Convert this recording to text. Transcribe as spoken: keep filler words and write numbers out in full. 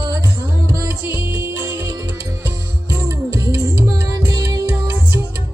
কথা বাজে অভিমানে লাজে।